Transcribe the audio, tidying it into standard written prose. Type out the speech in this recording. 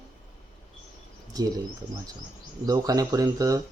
गेलं एकदम अचानक दवाखान्यापर्यंत.